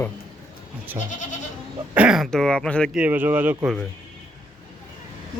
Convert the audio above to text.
আচ্ছা, তো আপনার সাথে কীভাবে যোগাযোগ করবে?